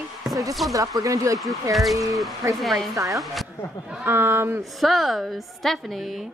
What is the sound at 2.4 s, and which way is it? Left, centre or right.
Speech, right.